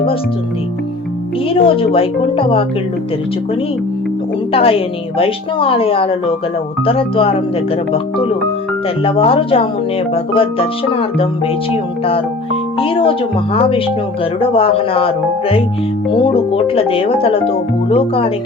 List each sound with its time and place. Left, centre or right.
1.5 s a woman's voice: left
4.5 s a woman's voice: left